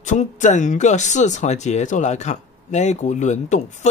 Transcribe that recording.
从整个市场的节奏来看，A 股轮动。